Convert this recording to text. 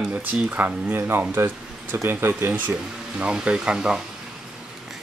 你的记忆卡里面，那我们在这边可以点选，然后我们可以看到。